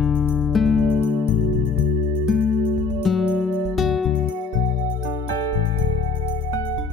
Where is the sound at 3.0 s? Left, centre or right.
Centre.